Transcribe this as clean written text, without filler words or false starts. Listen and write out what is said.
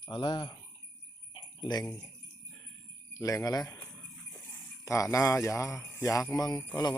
อะไร แหล่งอะไร ฐานา ยางมั่งก็เรา